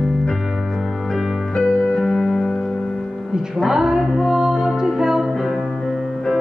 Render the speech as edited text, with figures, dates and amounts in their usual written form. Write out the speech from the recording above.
He tried hard to help me.